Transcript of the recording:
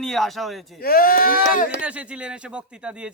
নিয়ে আসা হয়েছে। উনি একদিন এসেছিলেন, এসে বক্তৃতা দিয়ে।